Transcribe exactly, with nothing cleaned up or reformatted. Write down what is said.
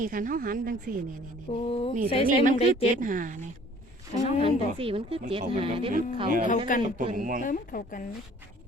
นี่คันเฮาหันจังซี่นี่นี่นี่ โอ้ นี่ตัวนี้มันคือเจ็ดห้านี่คันเฮาหันจังซี่มันคือเจ็ดห้าเด้มันเข้า เข้ากัน กับต้นมะม่วง เออมันเข้ากัน